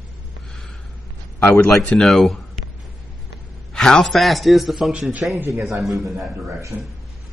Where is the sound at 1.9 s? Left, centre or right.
Centre.